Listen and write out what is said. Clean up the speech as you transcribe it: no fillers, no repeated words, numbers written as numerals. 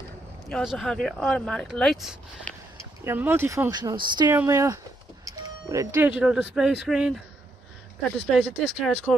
You also have your automatic lights, your multifunctional steering wheel with a digital display screen that displays that this car is covered.